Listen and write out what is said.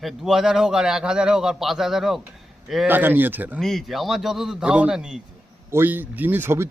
2000 হোক আর 1000 হোক আর 5000 হোক, টাকা নিয়েছে এরা। নিয়েছে, আমার যতদূর ধারণা নিয়েছে। ওই যিনি ছবি।